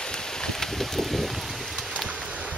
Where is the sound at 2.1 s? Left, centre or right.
Right.